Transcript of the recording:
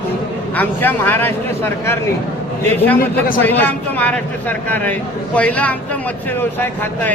आमच्या महाराष्ट्र सरकारने, देशामधलं पहिलं आमचं महाराष्ट्र सरकार आहे, पहिलं आमचं मत्स्य व्यवसाय खातं आहे.